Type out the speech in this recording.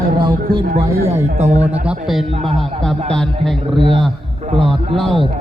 เราขึ้นไว้ใหญ่โตนะครับ เป็นมหกรรมการแข่งเรือปลอดเหล้า